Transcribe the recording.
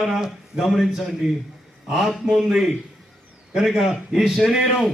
గమనించండి, ఆత్మ ఉంది కనుక ఈ శరీరం.